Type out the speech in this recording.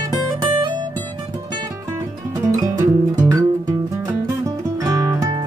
(no speech)